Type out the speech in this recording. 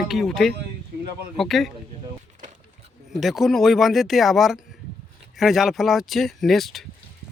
কি উঠে। ওকে, দেখুন ওই বাঁধেতে আবার এখানে জাল ফেলা হচ্ছে নেক্সট।